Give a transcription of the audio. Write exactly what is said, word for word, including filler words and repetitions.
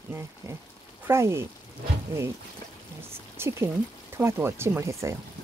네, 네, 후라이 치킨 토마토 찜을 했어요.